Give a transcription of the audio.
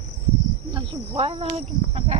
ভয় লাগে, একটু ফাঁকা।